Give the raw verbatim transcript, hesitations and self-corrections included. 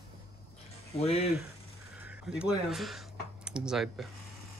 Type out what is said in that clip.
ओए, ये कौन है यहाँ से? जाहिद पे।